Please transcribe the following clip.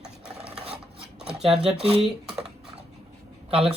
চার্জারটি।